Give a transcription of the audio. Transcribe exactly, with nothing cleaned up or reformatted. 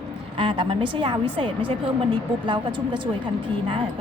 อ่าแต่มันไม่ใช่ยาวิเศษ ไม่ใช่เพิ่มวันนี้ปุ๊บแล้วกระชุ่มกระชวยทันทีนะ.